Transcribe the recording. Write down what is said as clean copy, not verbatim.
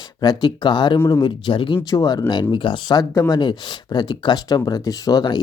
ప్రతి కార్యమును మీరు జరిగించేవారు నాయన. మీకు అసాధ్యమనే ప్రతి కష్టం, ప్రతి శోధన.